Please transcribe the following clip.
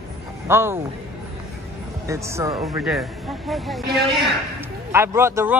Oh, it's over there. I brought the wrong.